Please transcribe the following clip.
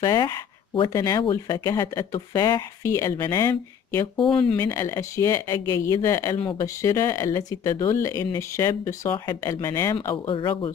وتناول فاكهة التفاح في المنام يكون من الأشياء الجيدة المبشرة التي تدل أن الشاب صاحب المنام أو الرجل.